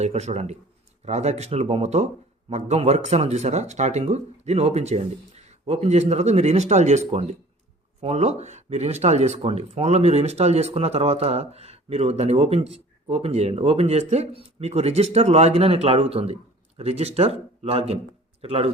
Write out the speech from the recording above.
ఇక్కడ చూడండి, రాధాకృష్ణుల బొమ్మతో మగ్గం వర్క్స్ అని చూసారా స్టార్టింగ్. దీన్ని ఓపెన్ చేయండి. ఓపెన్ చేసిన తర్వాత మీరు ఇన్స్టాల్ చేసుకోండి. ఫోన్లో మీరు ఇన్స్టాల్ చేసుకోండి. ఫోన్లో మీరు ఇన్స్టాల్ చేసుకున్న తర్వాత మీరు దాన్ని ఓపెన్ చేయండి. ఓపెన్ చేస్తే మీకు రిజిస్టర్ లాగిన్ అని ఇట్లా అడుగుతుంది. రిజిస్టర్ లాగిన్ ఇట్లా.